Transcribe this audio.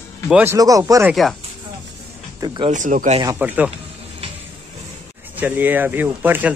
Boys लोग का ऊपर है क्या? तो गर्ल्स लोग का है यहाँ पर। तो चलिए अभी ऊपर चलते।